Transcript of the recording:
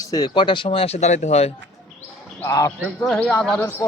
কয়টার সময় আসে দাঁড়াইতে হয়? আছে তো এই আধারের।